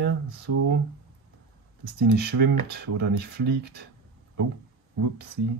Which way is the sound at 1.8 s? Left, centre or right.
Right.